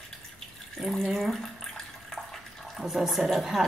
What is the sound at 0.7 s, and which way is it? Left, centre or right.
Speech, centre.